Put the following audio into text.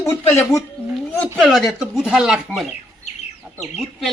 Boot પેલે, boot પેલવા દે તો boot હાલ લાગે મને. આ તો બૂટ.